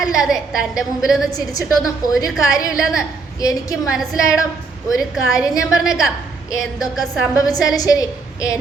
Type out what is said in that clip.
അല്ലാതെ തന്റെ മുമ്പിലൊന്ന് ചിരിച്ചിട്ടൊന്നും ഒരു കാര്യമില്ലെന്ന് എനിക്ക് മനസ്സിലായടോ. ഒരു കാര്യം ഞാൻ പറഞ്ഞേക്കാം, എന്തൊക്കെ സംഭവിച്ചാലും ശരി.